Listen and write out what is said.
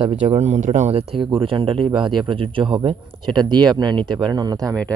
তাবিজ জাগরণ মন্ত্রটা আমাদের থেকে গুরুচাণ্ডালী বা হাদিয়া প্রযোজ্য হবে, সেটা দিয়ে আপনারা নিতে পারেন, অন্যথায় আমি এটা